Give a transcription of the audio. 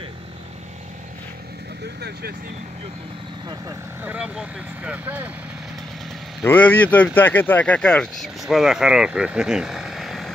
А то Виталий сейчас снимет YouTube. Не работает, скажет. Вы в YouTube так и так окажетесь, господа хорошие.